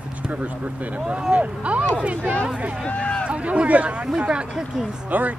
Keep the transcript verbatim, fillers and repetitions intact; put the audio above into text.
It's Trevor's birthday and I brought a cake. Oh, fantastic. Oh, don't worry. We brought, we brought cookies. All right.